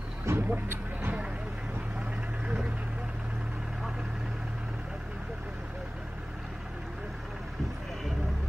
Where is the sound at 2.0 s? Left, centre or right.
Centre.